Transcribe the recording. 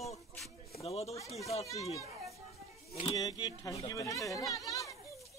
दवा तो उसके हिसाब से ही है, और ये है कि ठंड की वजह से है ना।